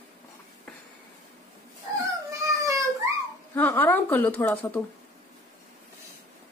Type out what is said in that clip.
हाँ आराम कर लो थोड़ा सा तुम।